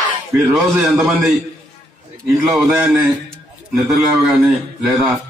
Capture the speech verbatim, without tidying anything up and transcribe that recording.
మీరు రోజు ఎంతమంది ఇంట్లో ఉదయాన్నే నిద్రలేవగానే లేదా?